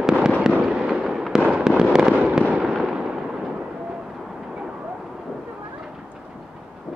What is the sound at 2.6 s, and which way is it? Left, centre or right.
Fireworks, centre.